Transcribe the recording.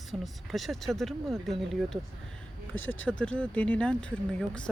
Musunuz? Paşa çadırı mı deniliyordu? Paşa çadırı denilen tür mü yoksa?